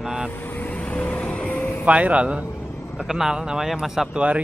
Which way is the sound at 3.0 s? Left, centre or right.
Centre.